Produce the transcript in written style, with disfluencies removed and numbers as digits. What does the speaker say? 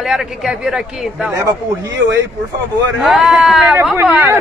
Galera que quer vir aqui, então. Me leva pro Rio aí, por favor, hein? Ah, vambora.